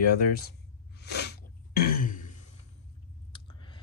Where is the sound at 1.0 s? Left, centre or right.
Left.